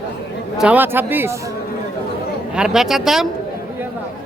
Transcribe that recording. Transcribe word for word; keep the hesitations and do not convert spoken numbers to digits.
চাওয়া ছাব্বিশ, আর বেচার দাম?